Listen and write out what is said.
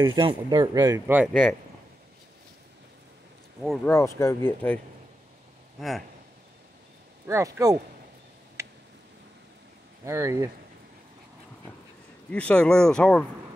Don't with dirt road, Blackjack. Where'd Roscoe get to? Huh? Roscoe. There he is. You so little, it's hard.